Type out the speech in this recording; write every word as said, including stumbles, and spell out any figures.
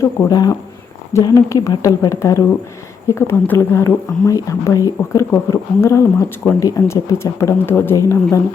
కూడా జానుకి బట్టలు పెడతారు. ఇక పంతులు గారు అమ్మాయి అబ్బాయి ఒకరికొకరు ఉంగరాలు మార్చుకోండి అని చెప్పి చెప్పడంతో జయనందన్.